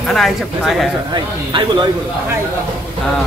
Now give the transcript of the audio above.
అన్న హాయ్ చెప్పు. Hi hi. Hi బోలో, హాయ్ బోలో.